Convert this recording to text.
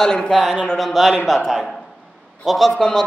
Daalimka aanan odhan daalim baa tahay oo qofka.